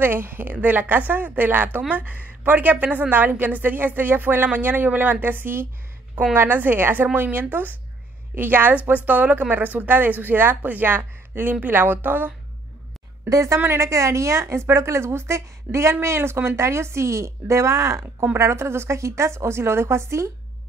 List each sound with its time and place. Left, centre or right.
0.0 s a woman's voice: right
13.7 s a woman's voice: right
15.3 s a woman's voice: right
18.4 s a woman's voice: right